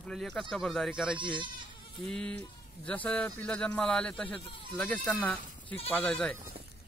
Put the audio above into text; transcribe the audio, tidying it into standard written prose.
आपल्याला एकच खबरदारी करायची आहे की जसं पिल्लं जन्माला आले तसेच लगेच त्यांना चीक पाजायचं आहे.